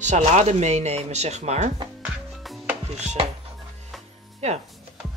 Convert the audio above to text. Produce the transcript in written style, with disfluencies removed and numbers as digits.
Salade meenemen, zeg maar. Dus ja.